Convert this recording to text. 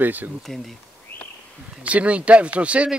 Pêssego. Entendi. Se vocês não